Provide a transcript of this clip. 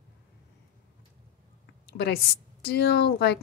But I still like